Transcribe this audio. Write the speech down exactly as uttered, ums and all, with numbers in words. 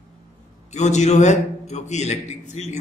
क्यों जीरो है? क्योंकि इलेक्ट्रिक फील्ड।